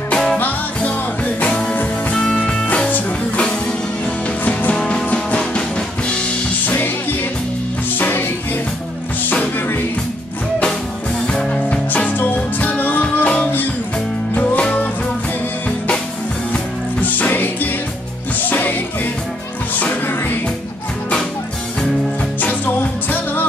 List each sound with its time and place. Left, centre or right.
0.4 s music: left
2.2 s music: centre; by 4.7 s left
4.7 s music: centre
6.6 s music: left
9.3 s music: left
11.2 s music: centre
12.1 s music: left
17.0 s music: left
22.4 s music: left